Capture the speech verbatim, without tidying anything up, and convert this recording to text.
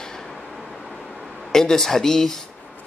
In this hadith,